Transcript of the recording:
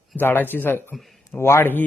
झाडाची वाढ ही.